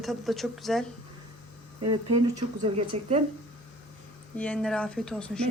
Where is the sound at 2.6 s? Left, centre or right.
Centre.